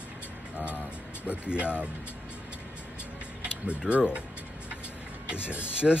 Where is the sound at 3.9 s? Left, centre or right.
Right.